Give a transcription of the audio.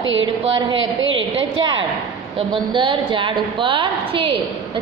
पेड़ पर है. પેડ એટલે ઝાડ, તો બંદર ઝાડ ઉપર છે.